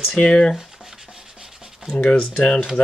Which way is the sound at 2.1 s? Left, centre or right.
Left.